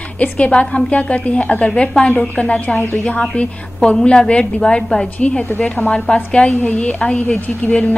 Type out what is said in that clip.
इसके बाद हम क्या करते हैं, अगर weight find out करना चाहें तो यहाँ पे formula weight divide by g है, तो वेट हमारे पास क्या आई है, ये आई है, जी की वैल्यू।